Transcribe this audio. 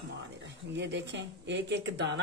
ये देखें एक एक दाना।